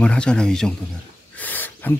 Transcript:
하잖아요. 이 정도면. 한.